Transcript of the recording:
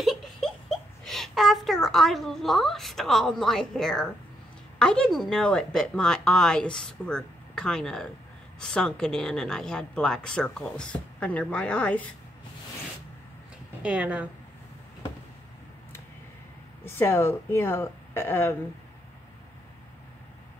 After I lost all my hair, I didn't know it, but my eyes were kind of sunken in and I had black circles under my eyes. And so, you know,